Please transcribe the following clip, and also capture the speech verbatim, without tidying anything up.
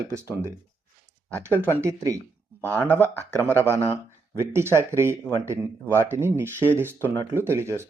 కల్పిస్తుంది. Article twenty three మానవ అక్రమ రవాణా, వెట్టి చాకిరీ వంటి వాటిని నిషేధిస్తున్నట్లు తెలియజేస్తుంది.